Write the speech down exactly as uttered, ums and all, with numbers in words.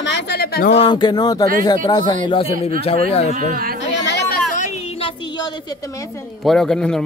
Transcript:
No, aunque no, tal vez se atrasan y lo hacen baby shower ya después. A mi mamá le pasó y nací yo de siete meses. Por eso que no es normal.